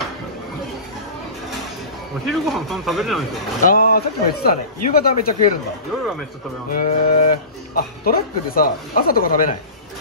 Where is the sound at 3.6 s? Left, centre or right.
Left.